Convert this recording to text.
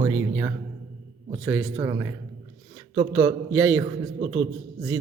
Рівня оцієї сторони. Тобто я їх отут.